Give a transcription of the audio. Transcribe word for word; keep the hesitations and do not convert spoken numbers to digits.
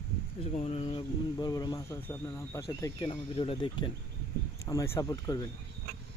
এরকম অনেক বড় বড় মাছ আছে। আপনারা আমার পাশে থাকেন, আমার ভিডিওটা দেখেন, আমায় সাপোর্ট করবেন।